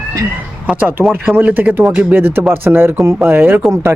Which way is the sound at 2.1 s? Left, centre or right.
Right.